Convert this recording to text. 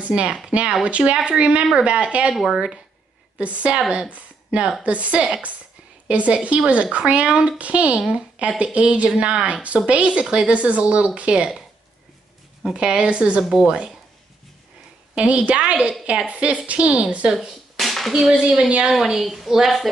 Neck. Now, what you have to remember about Edward the Seventh, no, the Sixth, is that he was a crowned king at the age of 9. So basically, this is a little kid. Okay, this is a boy. And he died at 15, so he was even young when he left the